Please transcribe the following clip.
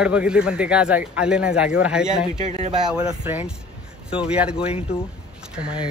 बघितली पण ते काय आले नाही, जागेवर आहेत नाही. By our friends, so we are going to.